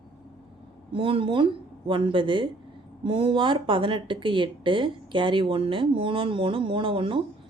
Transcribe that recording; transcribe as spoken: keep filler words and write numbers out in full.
மூணு மூணு ஒன்பது, மூவார் பதினெட்டுக்கு எட்டு, கேரி ஒன்று, மூணு ஒன்று மூணு, மூணு ஒன்று.